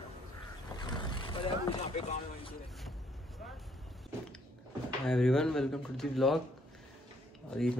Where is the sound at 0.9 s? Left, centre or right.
Centre.